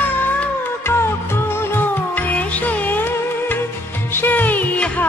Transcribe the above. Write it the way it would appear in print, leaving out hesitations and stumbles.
কখনো এসে সেই।